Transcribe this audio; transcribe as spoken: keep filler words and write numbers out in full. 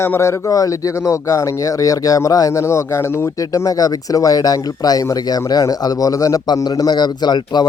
ക്യാമറയുടെ ക്വാളിറ്റി ഒക്കെ നോക്കുകയാണെങ്കിൽ റിയർ ക്യാമറ ആദ്യം തന്നെ നോക്കുകയാണെങ്കിൽ നൂറ്റെട്ട് mega pixel wide angle primary ക്യാമറയാണ്. അതുപോലെ തന്നെ പന്ത്രണ്ട് mega pixel ultra.